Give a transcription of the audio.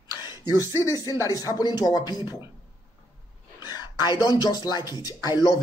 You see this thing that is happening to our people. I don't just like it. I love